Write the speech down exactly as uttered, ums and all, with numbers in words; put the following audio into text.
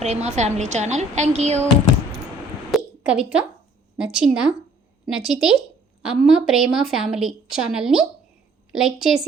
Prema family channel. Thank you. కవిత్వం నచ్చిందా? నచ్చితే అమ్మ ప్రేమ ఫ్యామిలీ ఛానల్ని లైక్ చేసి.